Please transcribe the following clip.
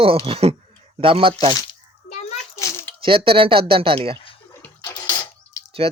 దమ్మత్తాను చేస్తారంటే అద్దంటాను ఇక.